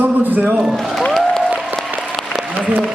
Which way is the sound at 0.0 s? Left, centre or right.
Right.